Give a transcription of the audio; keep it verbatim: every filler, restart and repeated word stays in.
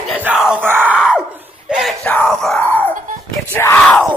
It's over! It's over! Ciao!